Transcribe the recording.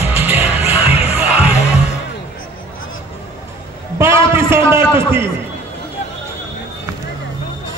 बहुत ही शानदार कुश्ती।